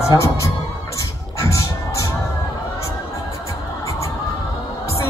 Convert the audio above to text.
强。